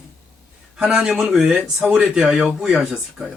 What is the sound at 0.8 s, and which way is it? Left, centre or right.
A man's voice, centre.